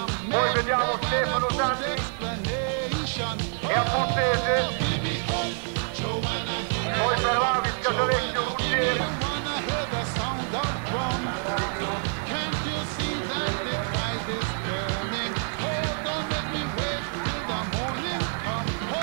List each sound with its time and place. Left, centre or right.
0.3 s music: left
3.6 s music: left
7.0 s music: left
10.6 s music: left